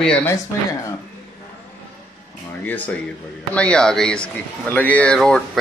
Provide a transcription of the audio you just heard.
है ना इसमें, हाँ हाँ ये सही है, बढ़िया। नहीं आ गई इसकी, मतलब ये रोड पे।